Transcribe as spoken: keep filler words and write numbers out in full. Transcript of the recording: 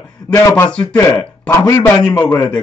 내가 봤을 때 밥을 많이 먹어야 돼.